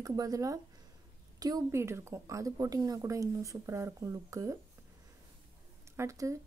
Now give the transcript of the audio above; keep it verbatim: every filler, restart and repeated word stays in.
இதுக்கு பதிலாக tube beat இருக்கும், அது போட்டிங்கன்னா கூட இன்னும் சூப்பராக இருக்கும் லுக்கு. அடுத்தது.